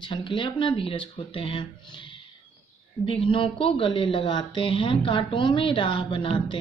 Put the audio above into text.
क्षण के लिए अपना धीरज खोते हैं। विघ्नों को गले लगाते हैं, कांटों में राह बनाते।